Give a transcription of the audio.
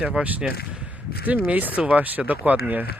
Właśnie w tym miejscu właśnie dokładnie.